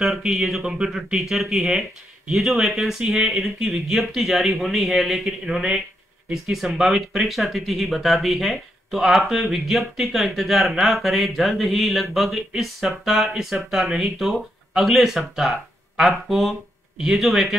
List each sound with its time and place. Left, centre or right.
0.0 s speech: centre